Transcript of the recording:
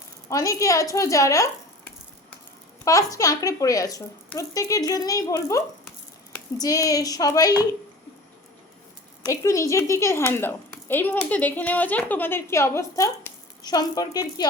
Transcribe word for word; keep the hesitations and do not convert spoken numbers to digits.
অনেকে আছো যারা পাস্টকে আঁকড়ে পড়ে আছো। প্রত্যেকের জন্যেই বলবো যে সবাই একটু নিজের দিকে ধ্যান দাও। এই মুহূর্তে দেখে নেওয়া যাক তোমাদের কি অবস্থা, সম্পর্কের কি।